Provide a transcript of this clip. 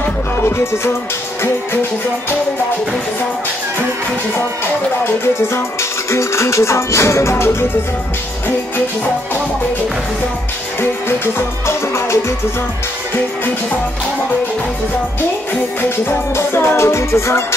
Everybody get you some, get you some, everybody get you some, get you some, everybody get you some, get you some, everybody get you some, get you some, come on baby, get you some, get you some, everybody get you some, get you some, come on baby, get you some, get you some, everybody get you some.